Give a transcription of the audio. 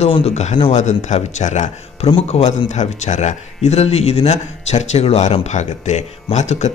ಒಂದು ಗಹನವಾದಂಥ ವಿಚಾರ, ಪ್ರಮುಖವಾದಂಥ ವಿಚಾರ, ಇದರಲ್ಲಿ ಈ ದಿನ ಚರ್ಚೆಗಳು ಆರಂಭ ಆಗುತ್ತೆ, ಮಾತುಕತೆ.